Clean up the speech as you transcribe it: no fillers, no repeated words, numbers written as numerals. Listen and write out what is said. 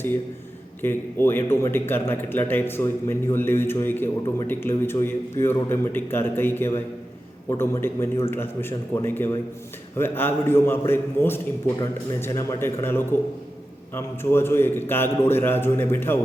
છીએ કે ઓટોમેટિક કારના કેટલા ટાઈપ્સ હોય, મેન્યુઅલ લેવી જોઈએ કે ઓટોમેટિક લેવી જોઈએ, pure automatic car કઈ કહેવાય, automatic manual transmission કોને કહેવાય. હવે આ વિડીયોમાં આપણે એક મોસ્ટ ઇમ્પોર્ટન્ટ અને જેના માટે ઘણા લોકો આમ જોવા જોઈએ કે કાગ ડોળે રાહ જોઈને બેઠા હોય.